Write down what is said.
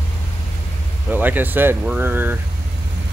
But like I said, we're